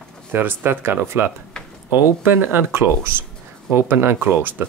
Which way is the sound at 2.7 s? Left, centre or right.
Right.